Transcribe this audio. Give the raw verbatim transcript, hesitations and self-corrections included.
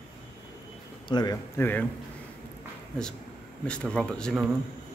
Well, there we are. There we go. There's Mister Robert Zimmerman.